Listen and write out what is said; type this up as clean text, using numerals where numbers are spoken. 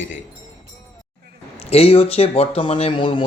এই হচ্ছে বর্তমানে মূল।